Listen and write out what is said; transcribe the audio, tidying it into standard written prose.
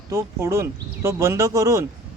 तो फोडून तो बंद करून.